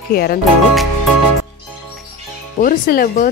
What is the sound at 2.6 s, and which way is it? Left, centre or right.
Speech, centre.